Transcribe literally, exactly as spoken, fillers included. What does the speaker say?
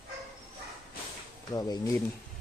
R bảy nghìn.